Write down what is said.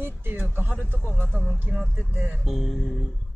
っていうか貼るとこが多分決まってて。